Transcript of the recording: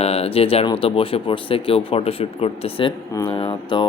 যে যার মতো বসে পড়ছে, কেউ ফটোশ্যুট করতেছে। তো।